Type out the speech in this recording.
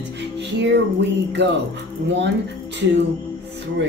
Here we go. 1, 2, 3.